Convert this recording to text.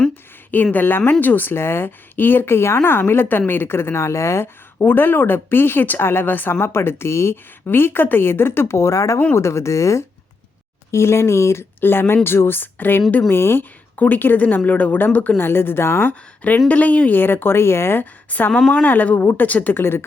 இந்த லெமன் ஜூஸில் இயற்கையான அமிலத்தன்மை இருக்கிறதுனால உடலோட pH அளவை சமப்படுத்தி வீக்கத்தை எதிர்த்து போராடவும் உதவுது. இளநீர், லெமன் ஜூஸ் ரெண்டுமே குடிக்கிறது நம்மளோட உடம்புக்கு நல்லது தான். ரெண்டுலேயும் ஏறக்குறைய சமமான அளவு ஊட்டச்சத்துக்கள் இருக்குது.